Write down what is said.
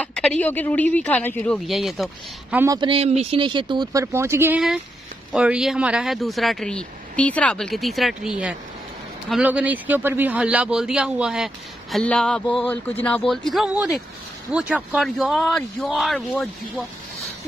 खड़ी होकर रूढ़ी भी खाना शुरू हो गया। ये तो हम अपने मिशन शहतूत पर पहुंच गए हैं और ये हमारा है दूसरा ट्री, तीसरा, बल्कि तीसरा ट्री है। हम लोगों ने इसके ऊपर भी हल्ला बोल दिया हुआ है, हल्ला बोल कुछ ना बोल। इकरा वो देख, वो चक्कर यार यार वो जुआ।